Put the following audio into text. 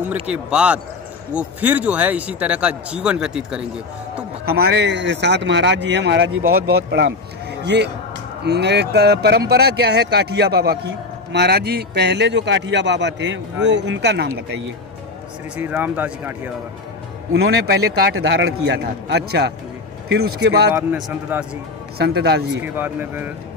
उम्र के बाद वो फिर जो है इसी तरह का जीवन व्यतीत करेंगे। तो हमारे साथ महाराज जी हैं। महाराज जी बहुत बहुत प्रणाम। ये परंपरा क्या है काठिया बाबा की? महाराज जी पहले जो काठिया बाबा थे वो उनका नाम बताइए। श्री श्री रामदास जी काठिया बाबा। उन्होंने पहले काठ धारण किया था। अच्छा, फिर उसके बाद में संतदास जी। संतदास जी। उसके बाद में फिर।